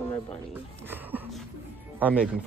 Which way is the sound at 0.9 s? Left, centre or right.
Centre.